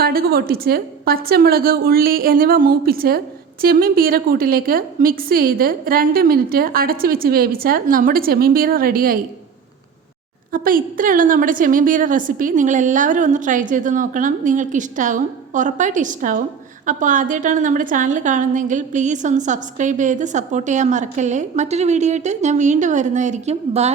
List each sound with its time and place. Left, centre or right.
0.0 s a woman's voice: right
10.5 s a woman's voice: right